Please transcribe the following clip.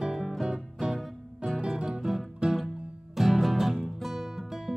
(no speech)